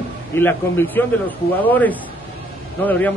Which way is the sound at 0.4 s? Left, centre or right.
Centre.